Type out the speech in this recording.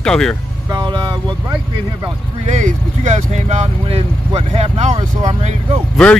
Out here? About, well, the bike been here about 3 days, but you guys came out and went in, what, half an hour or so, I'm ready to go. Very